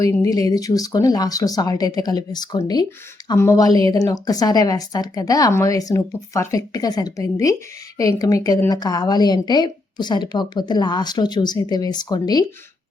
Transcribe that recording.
లేదు చూసుకొని లాస్ట్లో సాల్ట్ అయితే కలిపేసుకోండి. అమ్మ వాళ్ళు ఏదన్నా ఒక్కసారే వేస్తారు కదా, అమ్మ వేసిన ఉప్పు పర్ఫెక్ట్గా సరిపోయింది. ఇంకా మీకు ఏదన్నా కావాలి అంటే ఉప్పు సరిపోకపోతే లాస్ట్లో చూసి అయితే వేసుకోండి.